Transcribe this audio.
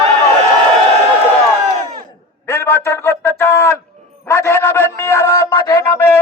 নির্বাচন করতে চান, মাঠে নামেন মিয়ারা, মাঠে নামে।